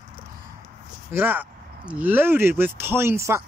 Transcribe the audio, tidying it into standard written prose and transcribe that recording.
Look at that, loaded with pine fat